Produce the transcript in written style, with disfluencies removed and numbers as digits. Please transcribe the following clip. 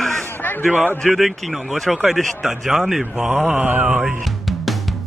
では、充電器のご紹介でした。じゃあね、バイ。